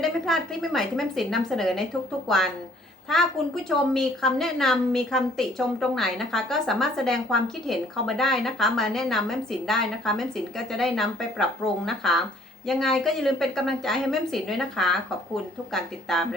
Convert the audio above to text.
ได้ไม่พลาดคลิปใหม่ๆที่แม่สินนำเสนอในทุกๆวัน ถ้าคุณผู้ชมมีคำแนะนำมีคำติชมตรงไหนนะคะ ก็สามารถแสดงความคิดเห็นเข้ามาได้นะคะ มาแนะนำแม่สินได้นะคะแม่สินก็จะได้นำไปปรับปรุงนะคะ ยังไงก็อย่าลืมเป็นกำลังใจให้แม่สินด้วยนะคะ ขอบคุณทุกการติดตาม